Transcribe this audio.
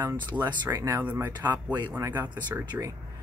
Pounds less right now than my top weight when I got the surgery.